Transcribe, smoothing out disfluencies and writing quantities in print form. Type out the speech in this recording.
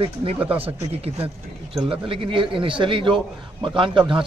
नहीं बता सकते कि कितने चल रहा था, लेकिन ये इनिशियली जो मकान का ढांचा।